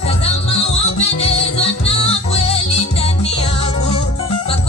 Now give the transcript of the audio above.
Tazama wapendezwa na kweli ndani yangu.